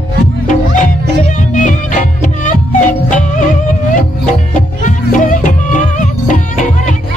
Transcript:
(no speech)